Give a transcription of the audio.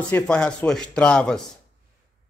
Você faz as suas travas.